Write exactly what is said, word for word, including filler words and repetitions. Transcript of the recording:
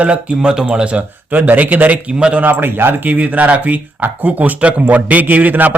અલગ કિંમતો મળે છે. તો એ દરેકે દરેક કિંમતોને આપણે યાદ કેવી રીતના રાખવી, આખું કોષ્ટક મોઢે કેવી રીતના આપણે.